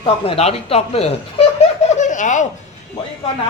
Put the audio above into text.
TikTok เนี่ย ดาวติ๊กต็อกเด้อ เอา บอกอีกก่อนนะ